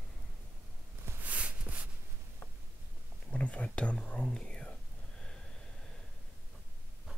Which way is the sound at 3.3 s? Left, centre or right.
Centre.